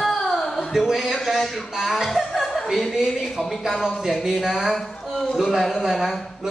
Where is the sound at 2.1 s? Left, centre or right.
Centre.